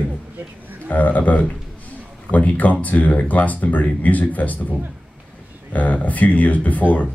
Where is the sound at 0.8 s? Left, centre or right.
Left.